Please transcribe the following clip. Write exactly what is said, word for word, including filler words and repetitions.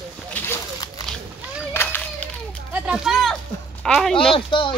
¡Atrapado! Ay, no.